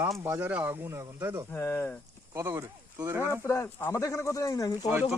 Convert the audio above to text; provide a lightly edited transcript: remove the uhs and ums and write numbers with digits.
দাম বাজারে আগুন এখন, তাই তো? হ্যাঁ। কত করে তোদের এখানে? প্রায় আমাদের এখানে কত জানি না, তোমাদের।